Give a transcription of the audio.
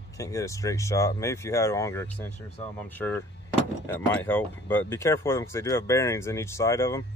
Can't get a straight shot. Maybe if you had a longer extension or something, I'm sure that might help. But be careful with them because they do have bearings in each side of them.